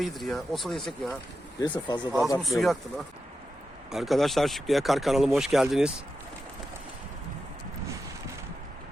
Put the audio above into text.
İyidir ya. Olsa da yesek ya. Neyse fazla da abartmayalım. Ağzımın suyu aktı lan. Arkadaşlar, Şükrü Yakar kanalıma hoş geldiniz.